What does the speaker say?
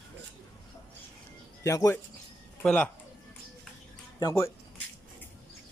ပြန်ကွေ့ ခွဲလာ ပြန်ကွေ့။